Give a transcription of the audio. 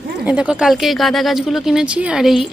এই দেখো কালকে এই গাঁদা গাছগুলো কিনেছি, আর এই